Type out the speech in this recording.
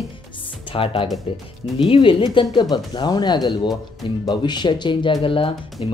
Start ಆಗುತ್ತೆ. ನೀವು ಎಲ್ಲಿ ತನಕ ಬದಲಾವಣೆ ಆಗಲ್ವೋ ನಿಮ್ಮ ಭವಿಷ್ಯ ಚೇಂಜ್ ಆಗಲ್ಲ, ನಿಮ್ಮ.